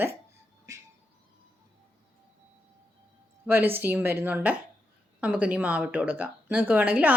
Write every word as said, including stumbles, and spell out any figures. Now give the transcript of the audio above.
അപ്പോൾ അതിൽ സ്റ്റീം വരുന്നുണ്ട്. നമുക്കിനി മാവിട്ട് കൊടുക്കാം. നിങ്ങൾക്ക് വേണമെങ്കിൽ.